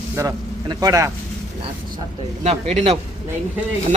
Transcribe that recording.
ধরো, এনে কটা? নাও, এটি নাও।